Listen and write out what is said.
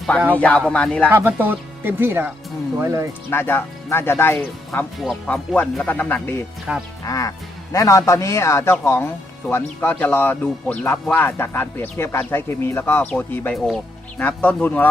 ฝักนี่ยาวประมาณนี้ละ ครับมันโตเต็มที่แล้วครับสวยเลย น่าจะได้ความอวบความอ้วนแล้วก็น้ำหนักดี ครับ แน่นอนตอนนี้เจ้าของสวนก็จะรอดูผลลัพธ์ว่าจากการเปรียบเทียบการใช้เคมีแล้วก็ 4T Bio นะครับต้นทุนของเรา